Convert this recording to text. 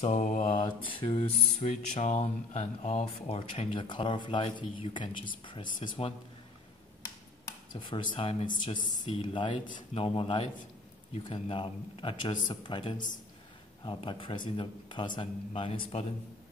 So to switch on and off or change the color of light, you can just press this one. The first time it's just the light, normal light. You can adjust the brightness by pressing the plus and minus button.